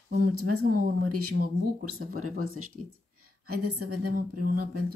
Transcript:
Vă mulțumesc că mă urmăriți și mă bucur să vă revăd, să știți. Haideți să vedem împreună pentru